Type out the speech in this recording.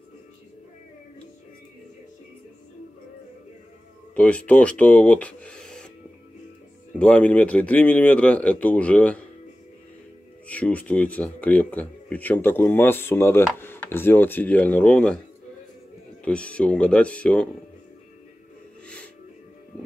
То есть то, что вот 2 миллиметра и 3 миллиметра, это уже чувствуется крепко. Причем такую массу надо сделать идеально ровно. То есть все угадать, все.